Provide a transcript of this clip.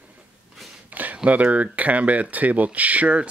Another combat table chart.